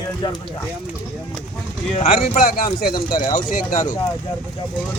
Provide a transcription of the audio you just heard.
ધારપીપળા ગામ છે તમ તારે આવશે એક ધારું. 1050 બોલો.